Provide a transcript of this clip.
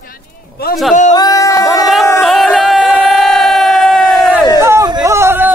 चल। बम बम भोले।